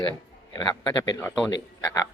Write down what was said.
เห็นไหมครับ ก็จะเป็น auto 1นะครับ